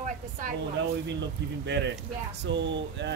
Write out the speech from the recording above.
At the sidewalk. Oh, that will even look even better. Yeah. So.